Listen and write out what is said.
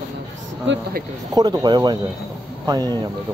すっごいいっぱい入ってる。これとかやばいんじゃないですか。パイン飴と。